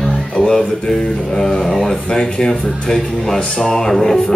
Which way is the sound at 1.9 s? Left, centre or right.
Left.